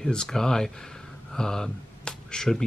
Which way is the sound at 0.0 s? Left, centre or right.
Centre.